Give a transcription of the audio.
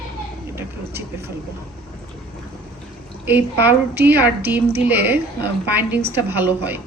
এটাকেও চিপে ফেলবো। এই পাউরুটি আর ডিম দিলে বাইন্ডিংসটা ভালো হয়।